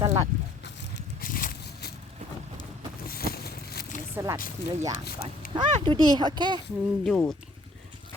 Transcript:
สลัด เดี๋ยวสลัดทีละอย่างก่อนดูดี โอเค อยู่